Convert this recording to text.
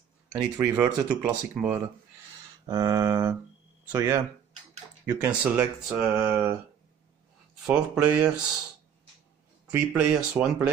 And it reverted to classic mode. So yeah, you can select 4 players, 3 players, 1 player.